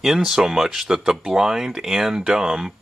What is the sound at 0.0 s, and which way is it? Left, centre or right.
Speech, centre.